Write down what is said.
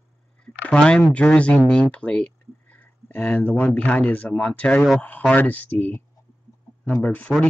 Prime jersey nameplate. And the one behind is a Montario Hardesty, numbered 40.